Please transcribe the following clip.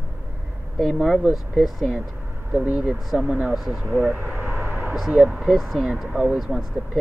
A marvelous pissant deleted someone else's work. You see, a pissant always wants to